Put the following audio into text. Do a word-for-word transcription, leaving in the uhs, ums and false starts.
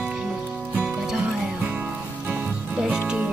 मजा आया, टेस्टी।